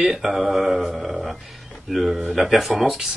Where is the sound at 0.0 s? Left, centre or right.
Centre.